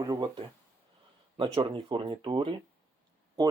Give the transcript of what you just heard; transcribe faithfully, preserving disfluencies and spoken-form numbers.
На чорній фурнітурі.